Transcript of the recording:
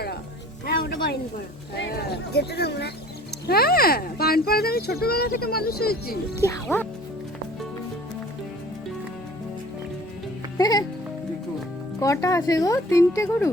হ্যাঁ, ওটা বাইনপাড়া। যেতে তোমরা। হ্যাঁ, বাইনপাড়াতে আমি ছোটবেলা থেকে মানুষ হয়েছি। কি হাওয়া! কটা আছে গো? তিনটে গরু।